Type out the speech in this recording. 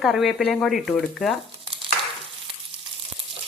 കറിവേപ്പിലയും കൂടി ഇട്ട് കൊടുക്കുക.